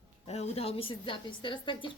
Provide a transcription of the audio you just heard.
Udało mi się zapiąć teraz tak, dziewczyny.